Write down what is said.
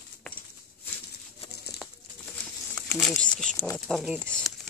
Греческий шоколад Павлидис.